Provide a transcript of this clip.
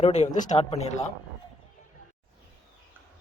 அறுவடையை வந்து ஸ்டார்ட் பண்ணிடலாம்.